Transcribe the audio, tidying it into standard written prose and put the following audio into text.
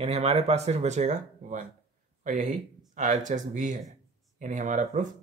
यानी हमारे पास सिर्फ बचेगा 1, और यही RHS भी है, यानी हमारा प्रूफ।